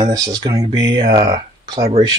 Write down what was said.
And this is going to be a collaboration.